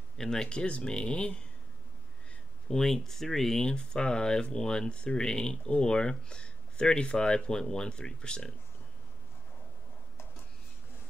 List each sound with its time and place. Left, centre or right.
0.2 s speech: centre
2.7 s speech: centre